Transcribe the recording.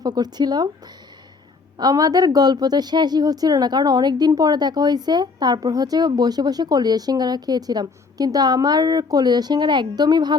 করছিলাম। আমাদের গল্প তো শেষই হচ্ছিল না, কারণ অনেক দিন পরে দেখা হয়েছে। তারপর হচ্ছে বসে বসে কলিজা সিঙ্গারা খেয়েছিলাম, কিন্তু আমার কলিজা সিঙ্গারা একদমই ভালো।